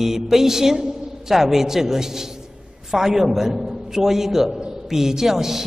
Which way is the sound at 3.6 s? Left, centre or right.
Centre.